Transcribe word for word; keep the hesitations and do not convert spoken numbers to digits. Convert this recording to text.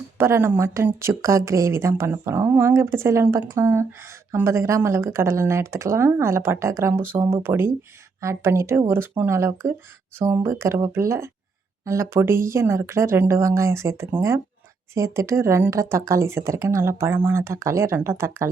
சூப்பரான மட்டன் சுக்கா கிரேவி தான் பண்ண போகிறோம். வாங்க எப்படி செய்யலான்னு பார்க்கலாம். ஐம்பது கிராம் அளவுக்கு கடலெண்ணெய் எடுத்துக்கலாம். அதில் பட்டை, கிராம்பு, சோம்பு பொடி ஆட் பண்ணிவிட்டு ஒரு ஸ்பூன் அளவுக்கு சோம்பு, கருவேப்பிலை, நல்லா பொடியாக நறுக்கிற ரெண்டு வெங்காயம் சேர்த்துக்குங்க. சேர்த்துட்டு ரெண்டரை தக்காளி சேர்த்துருக்கேன். நல்லா பழமான தக்காளி ரெண்டரை தக்காளி.